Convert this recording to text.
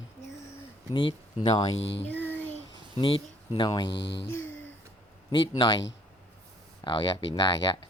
นิดหน่อย นิดหน่อย นิดหน่อย เอาแยะปิดหน้าอีกแยะ